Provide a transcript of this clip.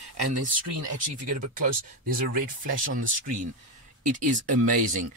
And the screen, actually, if you get a bit close, there's a red flash on the screen. It is amazing.